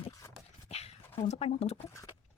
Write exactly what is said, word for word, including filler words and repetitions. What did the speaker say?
야, 원석 빨모 너무 좋고.